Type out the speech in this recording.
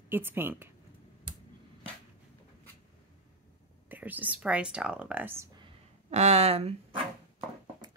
It's pink. There's a surprise to all of us.